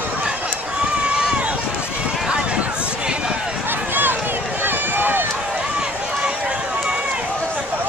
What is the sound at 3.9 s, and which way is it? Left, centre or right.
Run, right.